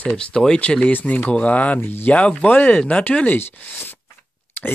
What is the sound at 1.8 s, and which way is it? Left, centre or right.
Speech, left.